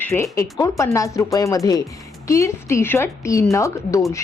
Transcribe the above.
149 रुपयेमध्ये. Kids T shirt तीन नग 200.